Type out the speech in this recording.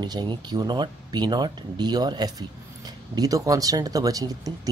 चाहिए Q naught, P naught, D और FE। D तो कांस्टेंट है तो बची कितनी?